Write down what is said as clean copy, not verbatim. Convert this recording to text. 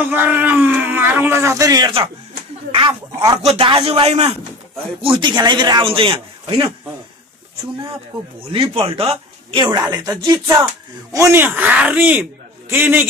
गरेर मारौँला जसरी हेर्छ। अर्को दाजुभाइमा कुस्ती खेलाइदिएर हुन्छ यहाँ, होइन? चुनावको भोलिपल्ट एउटाले त जित्छ, अनि हार्ने केही न।